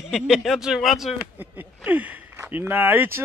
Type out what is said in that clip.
Watch him, watch him. Yuh nah itch.